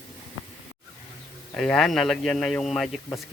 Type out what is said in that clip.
Ayan, nalagyan na yung magic basket.